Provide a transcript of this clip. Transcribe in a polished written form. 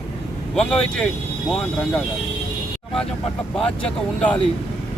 వంగవీటి మోహన్ రంగా గారు. సమాజం పట్ల బాధ్యత ఉండాలి.